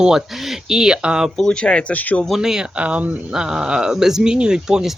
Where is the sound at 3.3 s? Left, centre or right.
Centre.